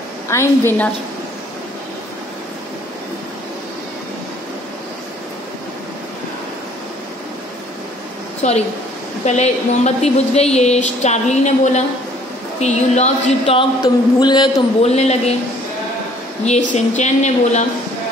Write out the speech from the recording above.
I am winner. Sorry, पहले मोमबत्ती बुझ गई, ये चार्ली ने बोला कि you lost you talk, तुम भूल गए, तुम बोलने लगे, ये सिंचैन ने बोला।